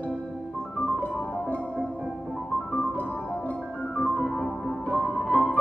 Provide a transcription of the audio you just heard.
(no speech)